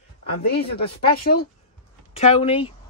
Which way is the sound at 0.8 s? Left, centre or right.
Centre.